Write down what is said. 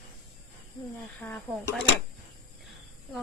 นี่นะคะผมก็แบบ